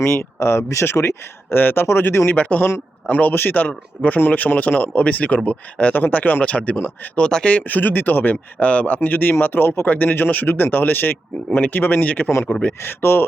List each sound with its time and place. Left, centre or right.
0.1 s speech: left
2.3 s speech: left
5.0 s speech: left
6.7 s speech: left
7.2 s speech: centre
7.4 s speech: left
8.5 s speech: left
9.0 s speech: left
9.8 s speech: left
12.8 s speech: left